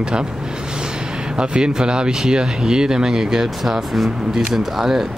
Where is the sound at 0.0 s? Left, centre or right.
Right.